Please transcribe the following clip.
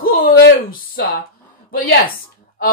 Close. But yes.